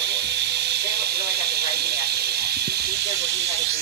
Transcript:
They don't really have the right to ask him that. He did what he had to do.